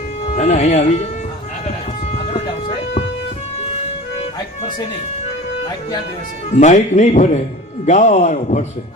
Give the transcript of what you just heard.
ના ના, અહીંયા આવી જાઓ. આગળ જ આવશે. માઇક ફરશે નહીં, માઇક ત્યાં જ રહેશે. માઇક નહીં ફરે, ગાવા વાળો ફરશે.